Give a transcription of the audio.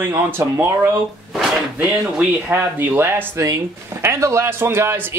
On tomorrow. And then we have the last thing. And the last one, guys,